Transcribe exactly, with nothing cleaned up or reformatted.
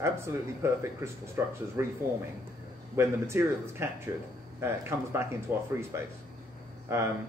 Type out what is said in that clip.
Absolutely perfect crystal structures reforming when the material that's captured uh, comes back into our free space. Um,